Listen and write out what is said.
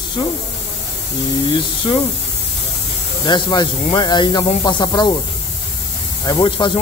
Isso. Desce mais uma, aí nós vamos passar para outra. Aí eu vou te fazer